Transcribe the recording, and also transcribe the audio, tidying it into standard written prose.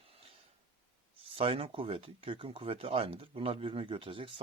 Sayının kuvveti, kökün kuvveti aynıdır. Bunlar birbirini götürecek.